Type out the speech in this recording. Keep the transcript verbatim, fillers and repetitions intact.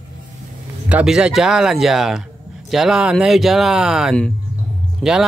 Gak bisa jalan ya. Jalan, ayo jalan. Jalan.